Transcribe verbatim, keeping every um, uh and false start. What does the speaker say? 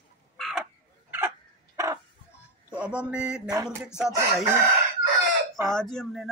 तो अब हमने नए मुर्गे के साथ लगाई है। आज ही हमने।